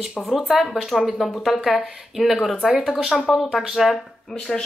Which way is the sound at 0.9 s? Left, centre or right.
Left.